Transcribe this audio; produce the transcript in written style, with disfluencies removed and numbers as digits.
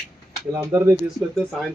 వీళ్ళందరినీ తీసుకొస్తే సాయంత్రం.